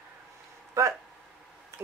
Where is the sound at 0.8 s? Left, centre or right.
Right.